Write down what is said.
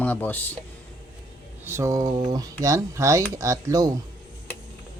Mga boss. So, yan, high at low.